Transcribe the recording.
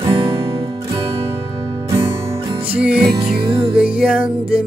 地球が病んで。